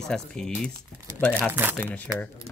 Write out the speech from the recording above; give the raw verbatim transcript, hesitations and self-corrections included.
S Ps, but it has no signature.